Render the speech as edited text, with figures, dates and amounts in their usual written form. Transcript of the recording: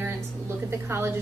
Look at the colleges.